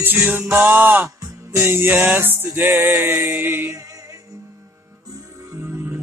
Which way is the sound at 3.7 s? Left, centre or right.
Right.